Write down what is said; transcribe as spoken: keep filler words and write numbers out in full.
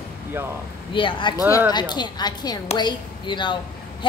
Y'all. Yeah, I can't, I Love y'all. can't, I can't wait, you know.